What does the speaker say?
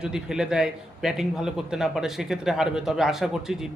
যদি ফেলে দেয়, ব্যাটিং ভালো করতে না পারে, সেক্ষেত্রে হারবে। তবে আশা করছি জিতবে।